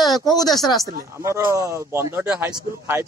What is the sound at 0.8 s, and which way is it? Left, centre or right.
Speech, right.